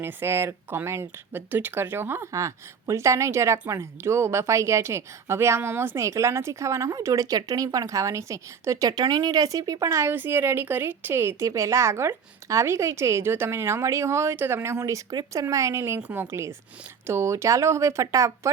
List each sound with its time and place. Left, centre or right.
0.0 s a woman's voice: right
8.9 s speech: right
10.1 s a woman's voice: right
16.0 s speech: centre
16.2 s a woman's voice: right